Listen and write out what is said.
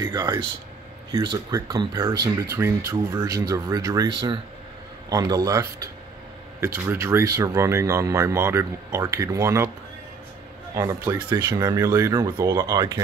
Hey guys, here's a quick comparison between two versions of Ridge Racer. On the left, it's Ridge Racer running on my modded Arcade1Up on a PlayStation emulator with all the eye